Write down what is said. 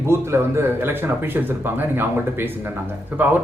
பூத்தில் வந்து election officials இருப்பாங்க, நீங்கள் அவங்கள்ட்ட பேசுங்கன்னாங்க. இப்போ அவர்